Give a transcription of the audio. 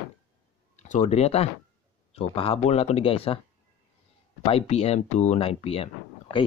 So diri na ta. So pahabol na to ni guys ha. 5 PM to 9 PM. Okay.